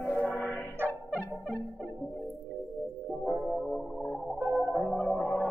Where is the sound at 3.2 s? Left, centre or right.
Centre.